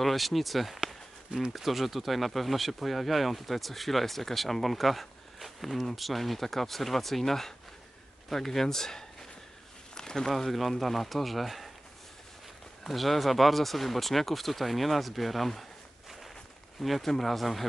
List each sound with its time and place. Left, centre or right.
0.0 s speech: centre
9.9 s a sound: centre
10.3 s speech: centre
12.8 s speech: centre
16.8 s speech: centre